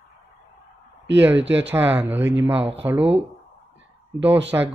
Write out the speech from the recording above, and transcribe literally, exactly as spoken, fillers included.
เปียเจชาเงยนี่มาขอรู้ ดอซา。